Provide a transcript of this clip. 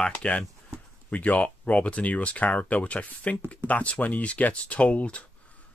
Back again, we got Robert De Niro's character, which I think that's when he gets told.